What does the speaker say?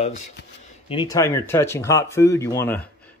Anytime you're touching hot food, you want to